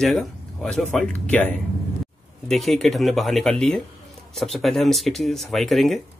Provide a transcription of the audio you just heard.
जाएगा और इसमें फॉल्ट क्या है। देखिए किट हमने बाहर निकाल ली है। सबसे पहले हम इस किट की सफाई करेंगे।